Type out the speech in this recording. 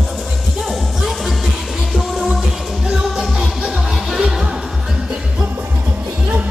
ไอ้เจ้าไม้มันแตกให้ดูรูแตกแล้วรูไม่แตกก็ต้องแตก อันเป็นคนจะตีแล้ว